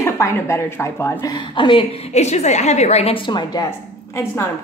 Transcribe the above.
Find a better tripod. I mean, it's just like I have it right next to my desk. It's not important.